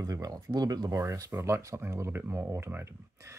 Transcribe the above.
Well. It's a little bit laborious, but I'd like something a little bit more automated.